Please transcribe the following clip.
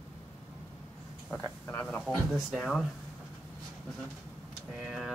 Okay, and I'm going to hold this down. And